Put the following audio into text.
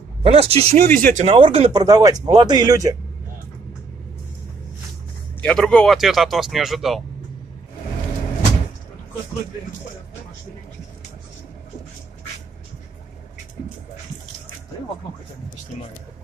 Вы нас в Чечню везете на органы продавать, молодые люди. Я другого ответа от вас не ожидал. Я в окно хотя бы поснимаю.